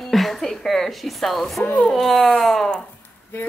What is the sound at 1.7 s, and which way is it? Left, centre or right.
Speech, left.